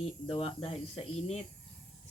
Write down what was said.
Dahil sa init.